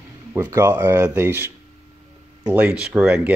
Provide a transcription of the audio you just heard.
We've got these lead screw